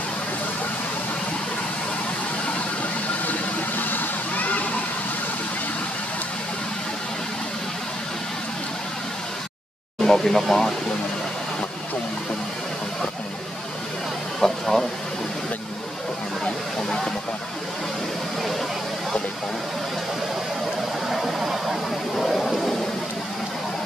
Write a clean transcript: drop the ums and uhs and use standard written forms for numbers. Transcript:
មកពីនោះមក មកជុំជុំក្នុងក្រឹក បាត់ថត ដេញមករីមកទៅមកគាត់ក៏លេខ។